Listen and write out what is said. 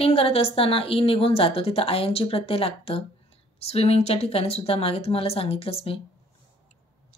करत असताना ई निघून जातो, तिथं ING प्रत्यय लागतं. स्विमिंगच्या ठिकाणी सुद्धा मागे तुम्हाला सांगितलंच मी.